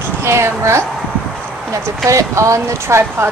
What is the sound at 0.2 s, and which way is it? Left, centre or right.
Speech, right.